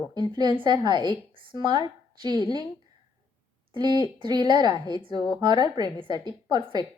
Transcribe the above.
Influencer हा एक smart, chilling thriller आहे, जो हॉरर प्रेमीसाठी परफेक्ट.